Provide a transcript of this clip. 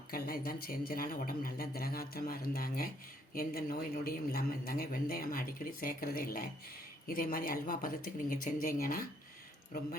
மக்கள்லாம் இதான் செஞ்சனால உடம்பு நல்லா திடகாத்திரமாக இருந்தாங்க. எந்த நோய் நொடியும் இல்லாமல் இருந்தாங்க. வெந்தயம் நம்ம அடிக்கடி சேர்க்குறதே இல்லை. இதே மாதிரி அல்வா பதத்துக்கு நீங்கள் செஞ்சீங்கன்னா ரொம்ப.